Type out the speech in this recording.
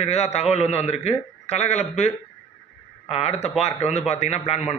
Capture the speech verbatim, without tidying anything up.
தகவல் வந்து வந்திருக்கு. கலகலப்பு அடுத்த பார்ட் வந்து பார்த்தீங்கன்னா பிளான் பண்ணுறாங்க.